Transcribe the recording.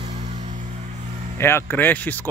É a creche